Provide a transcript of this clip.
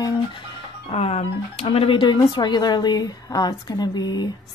I'm going to be doing this regularly. It's going to be